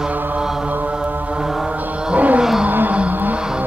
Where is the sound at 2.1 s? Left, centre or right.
Right.